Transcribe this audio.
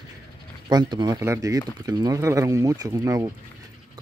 ¿Cuánto me va a regalar Dieguito? Porque no le regalaron mucho, una.